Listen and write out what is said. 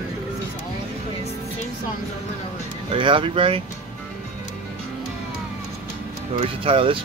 Because it's all like playing the same songs over and over again. Are you happy, Brandy? Well, we should title this.